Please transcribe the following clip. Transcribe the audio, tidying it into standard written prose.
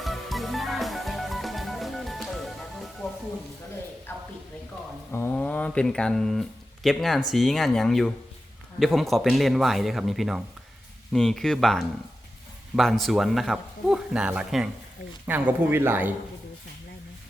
พื้นบ้านยังไม่ได้เปิดนะลูกกลัวฝุ่นก็เลยเอาปิดไว้ก่อน อ๋อ เป็นการเก็บงานสีงานหยังอยู่ เดี๋ยวผมขอเป็นเลนส์วายเลยครับนี่พี่น้อง นี่คือบ้านสวนนะครับอู้น่ารักแห้งงามกว่าผู้วิไล ไปดู3 ไร่ไหม